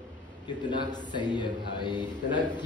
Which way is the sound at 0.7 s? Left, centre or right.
Centre.